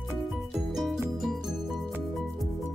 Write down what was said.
(no speech)